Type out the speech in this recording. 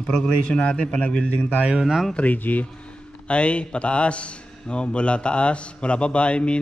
Progression natin pag nag-welding tayo ng 3G ay pataas, no? Mula taas, mula baba, I mean.